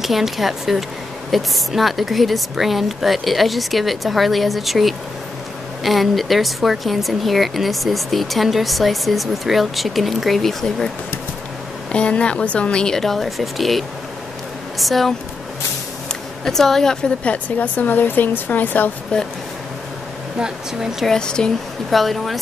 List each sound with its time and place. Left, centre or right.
0.0 s speech: centre
11.9 s a woman's voice: left; by 15.1 s centre
16.4 s a woman's voice: centre
17.2 s speech: left
19.1 s speech: left
20.3 s speech: centre
21.1 s a woman's voice: centre
21.9 s speech: centre